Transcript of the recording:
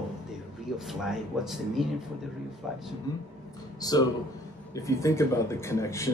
The ReoFly, what's the meaning for the ReoFly? Mm-hmm. So if you think about the connection